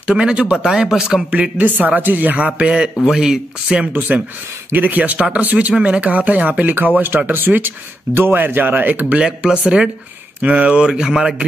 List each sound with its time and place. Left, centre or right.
0.2 s speech: centre
1.3 s a man's voice: right
4.7 s a man's voice: right
9.1 s a man's voice: right